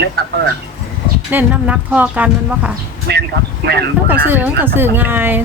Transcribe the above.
เลยครับเออ เน้นน้ำหนักพอกันแมันบ่ค่ะ แม่นครับแม่น มันก็ซื้อง่าย